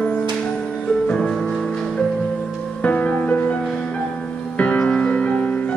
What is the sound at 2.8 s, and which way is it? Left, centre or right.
Music, left.